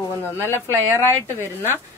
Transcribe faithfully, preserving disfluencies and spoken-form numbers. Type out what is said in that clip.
പോകുന്നത്. നല്ല ഫ്ലെയർ ആയിട്ട് വരുന്ന.